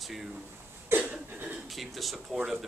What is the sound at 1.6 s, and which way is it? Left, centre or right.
Speech, centre.